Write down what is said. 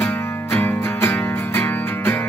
(no speech)